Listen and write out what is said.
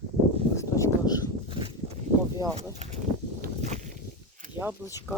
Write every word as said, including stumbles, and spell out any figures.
Листочки аж пов'яли. Яблучка.